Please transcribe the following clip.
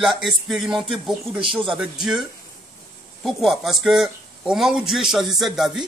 A expérimenté beaucoup de choses avec Dieu. Pourquoi? Parce que au moment où Dieu choisissait David,